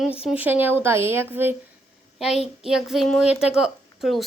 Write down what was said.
Nic mi się nie udaje. Jak wyjmuję tego plusa.